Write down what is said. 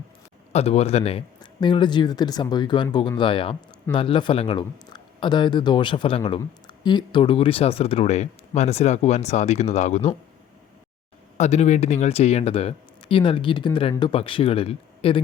അതുപോലെ തന്നെ നിങ്ങളുടെ ജീവിതത്തിൽ സംഭവിക്കുവാൻ പോകുന്നതായ നല്ല ഫലങ്ങളും അതായത് ദോഷഫലങ്ങളും ഈ തൊടുകുറി ശാസ്ത്രത്തിലൂടെ മനസ്സിലാക്കുവാൻ സാധിക്കുന്നതാകുന്നു. അതിനുവേണ്ടി നിങ്ങൾ ചെയ്യേണ്ടത് ഈ നൽകിയിരിക്കുന്ന രണ്ട് പക്ഷികളിൽ ഏതെങ്കിലും